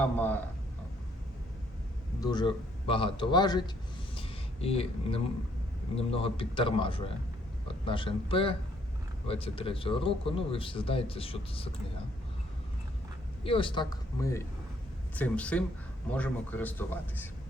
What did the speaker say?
Рама дуже багато важить і немного підтормажує. От наш НП 23-го року, ну, ви всі знаєте, що це за книга. І ось так ми цим всім можемо користуватися.